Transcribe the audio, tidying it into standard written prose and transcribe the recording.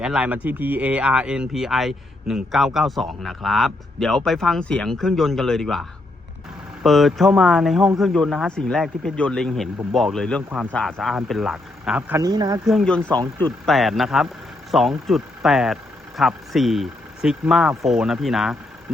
Add ไลน์มาที่ PARNPI 1992 นะครับ เดี๋ยวไปฟังเสียงเครื่องยนต์กันเลยดีกว่า เปิดเข้ามาในห้องเครื่องยนต์นะฮะสิ่งแรกที่เพชรยนต์เล็งเห็นผมบอกเลยเรื่องความสะอาดสะอ้านเป็นหลักนะครับคันนี้นะเครื่องยนต์ 2.8 นะครับ 2.8 ขับ 4 Sigma 4 นะพี่นะ